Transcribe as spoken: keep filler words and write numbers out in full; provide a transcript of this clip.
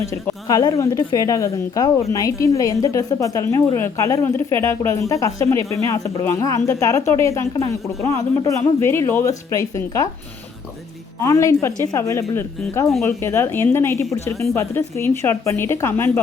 வச்சுருக்கோம். கலர் வந்துட்டு ஃபேட் ஆகாதுங்கக்கா. ஒரு நைட்டினில் எந்த ட்ரெஸ்ஸை பார்த்தாலுமே ஒரு கலர் வந்துட்டு ஃபேட் ஆகக்கூடாதுன்னு தான் கஸ்டமர் எப்பயுமே ஆசைப்படுவாங்க. அந்த தரத்தோடையே தாங்க்கா நாங்கள் கொடுக்குறோம். அது மட்டும் இல்லாமல் very lowest ப்ரைஸுங்கக்கா. Online purchase available இருக்குங்கக்கா. உங்களுக்கு ஏதாவது எந்த நைட்டி பிடிச்சிருக்குன்னு பார்த்துட்டு ஸ்க்ரீன்ஷாட் பண்ணிவிட்டு கமெண்ட்.